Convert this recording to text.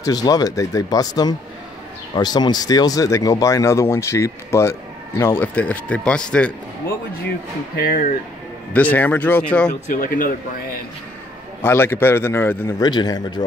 Love it. They bust them, or someone steals it. They can go buy another one cheap. But you know, if they bust it, what would you compare this hammer drill to? Like another brand? I like it better than the Ridgid hammer drill.